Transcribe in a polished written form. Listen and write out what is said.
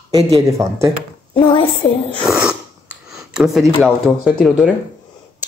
E di elefante. No, F. F di flauto. Senti l'odore?